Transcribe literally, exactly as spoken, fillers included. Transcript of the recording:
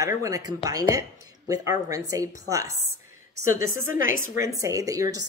When I combine it with our Rinse Aid Plus. So this is a nice rinse aid that you're just